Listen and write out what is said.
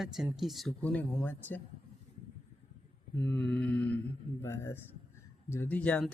পাচ্ছেন কি সুকুনে ঘুমাচ্ছে। ব্যাস, যদি জানতে।